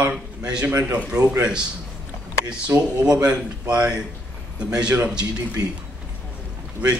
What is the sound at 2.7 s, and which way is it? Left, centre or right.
Speech, right.